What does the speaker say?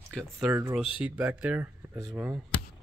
Got third row seat back there as well.